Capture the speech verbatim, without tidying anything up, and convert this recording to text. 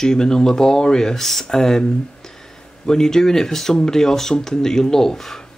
And laborious. Um, when you're doing it for somebody or something that you love.